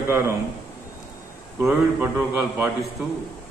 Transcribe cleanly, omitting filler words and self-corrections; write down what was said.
ప్రకారం Covid protocol పాటిస్తూ.